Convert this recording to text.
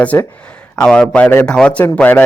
আছে। আবার পায়রাটাকে ধাওয়াচ্ছেন, পায়রা।